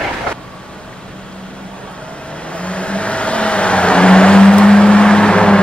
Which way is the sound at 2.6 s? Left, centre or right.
Left.